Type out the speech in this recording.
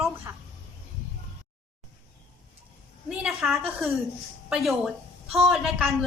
ร่มค่ะ นี่นะคะก็คือประโยชน์โทษและการดู